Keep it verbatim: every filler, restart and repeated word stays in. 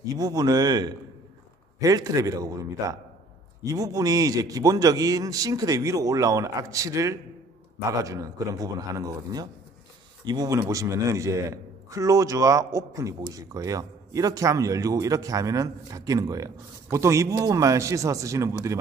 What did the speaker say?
이 부분을 벨트 랩이라고 부릅니다. 이 부분이 이제 기본적인 싱크대 위로 올라오는 악취를 막아주는 그런 부분을 하는 거거든요. 이 부분을 보시면은 이제 close와 오픈이 보이실 거예요. 이렇게 하면 열리고 이렇게 하면은 닫히는 거예요. 보통 이 부분만 씻어 쓰시는 분들이.